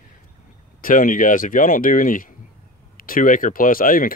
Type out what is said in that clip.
Telling you guys, if y'all don't do any 2 acre plus, I even